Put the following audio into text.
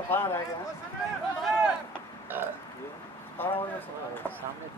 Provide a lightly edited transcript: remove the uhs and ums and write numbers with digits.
18 रह गया। 18 ओवर में 16। सामने।